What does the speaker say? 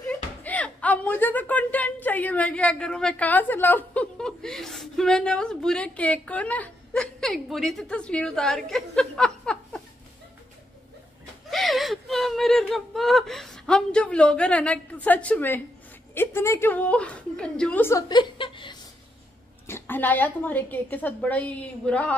अब मुझे तो कंटेंट चाहिए, मैं क्या करूं, मैं कहाँ से लाऊं? मैंने उस बुरे केक को ना एक बुरी सी तस्वीर उतार के, मेरे रब्बा, हम जो ब्लॉगर है ना सच में इतने कि वो कंजूस होते हैं। अनाया तुम्हारे केक के साथ बड़ा ही बुरा।